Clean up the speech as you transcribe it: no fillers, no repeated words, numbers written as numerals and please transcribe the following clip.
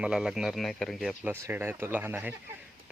मला लागणार नाही, कारण की आपला शेड आहे तो लहान आहे.